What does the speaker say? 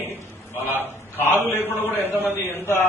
వాళ్ళ కాలు లేకుండా కూడా ఎంతమంది ఎంత.